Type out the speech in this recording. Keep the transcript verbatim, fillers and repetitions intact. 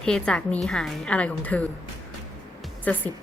เทจากนี้หายอะไรของเธอ จะสิบ